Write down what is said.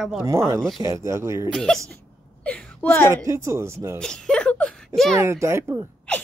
The more I look at it, the uglier it is. What? It's got a pencil in his nose. It's wearing a diaper.